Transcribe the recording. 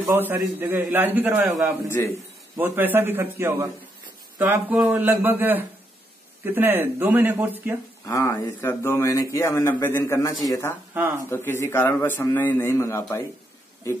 बहुत सारी जगह इलाज भी करवाया होगा आपने जी, बहुत पैसा भी खर्च किया होगा। तो आपको लगभग कितने 2 महीने कोर्स किया? हाँ, इसका 2 महीने किया, हमें 90 दिन करना चाहिए था। हाँ। तो किसी कारणवश हमने नहीं मंगा पाई। ये।